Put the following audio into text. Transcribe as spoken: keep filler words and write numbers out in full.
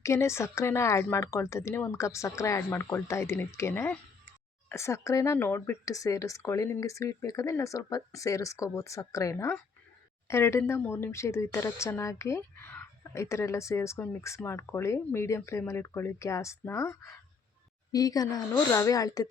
ಇದಕ್ಕೇ ಸಕ್ಕರೆನ ಆ್ಯಡ್ ಮಾಡ್ಕೊಳ್ತಾ ಇದ್ದೀನಿ. ಒಂದು ಕಪ್ ಸಕ್ಕರೆ ಆ್ಯಡ್ ಮಾಡ್ಕೊಳ್ತಾ ಇದ್ದೀನಿ ಇದಕ್ಕೇ. ಸಕ್ಕರೆನ ನೋಡಿಬಿಟ್ಟು ಸೇರಿಸ್ಕೊಳ್ಳಿ. ನಿಮಗೆ ಸ್ವೀಟ್ ಬೇಕಂದರೆ ಇನ್ನೂ ಸ್ವಲ್ಪ ಸೇರಿಸ್ಕೋಬೋದು ಸಕ್ಕರೆನ. ಎರಡರಿಂದ ಮೂರು ನಿಮಿಷ ಇದು ಈ ಥರ ಚೆನ್ನಾಗಿ ಈ ಥರ ಎಲ್ಲ ಸೇರಿಸ್ಕೊಂಡು ಮಿಕ್ಸ್ ಮಾಡ್ಕೊಳ್ಳಿ. ಮೀಡಿಯಮ್ ಫ್ಲೇಮಲ್ಲಿ ಇಟ್ಕೊಳ್ಳಿ ಗ್ಯಾಸ್ನ. ಈಗ ನಾನು ರವೆ ಅಳತೆ.